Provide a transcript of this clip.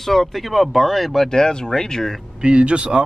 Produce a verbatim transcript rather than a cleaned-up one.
So I'm thinking about buying my dad's Ranger. He just